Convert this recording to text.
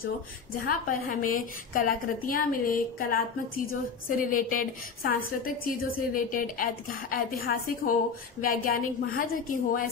जहाँ पर हमें कलाकृतियाँ मिले, कलात्मक चीज़ों से रिलेटेड, सांस्कृतिक चीज़ों से रिलेटेड, ऐतिहासिक हो, वैज्ञानिक महत्व की हो।